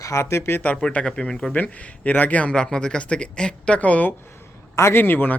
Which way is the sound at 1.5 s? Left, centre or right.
Left.